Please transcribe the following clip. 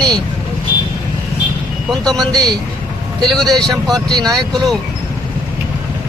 కొంతమంది తెలుగుదేశం పార్టీ నాయకులు.